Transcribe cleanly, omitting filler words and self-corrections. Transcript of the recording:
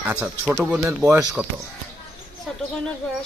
আচ্ছা, ছোট বোনের বয়স কত? ছোট বোনের বয়স।